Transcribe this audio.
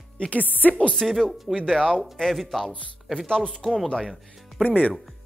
E que, se possível, o ideal é evitá-los. Evitá-los como, Dayana? Primeiro,